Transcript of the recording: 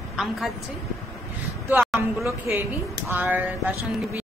আম খাচ্ছি। তো আমগুলো খেয়ে নিই, আর তার সঙ্গে।